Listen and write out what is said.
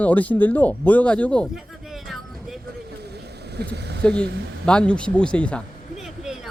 어르신들도 모여가지고 세가 돼 나오는데 노령연금이. 저기 만 65세 이상. 그래.